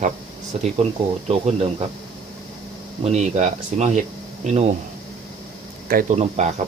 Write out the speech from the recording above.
ครับสถิตคนโกโจคนเดิมครับ มื้อนี้ก็สิมาเฮ็ดเมนู ไก่ต้มน้ำปลาครับ